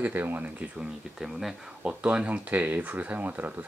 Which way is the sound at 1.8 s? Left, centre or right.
Right.